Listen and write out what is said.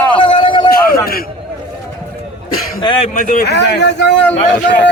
এই। 1200 টাকা।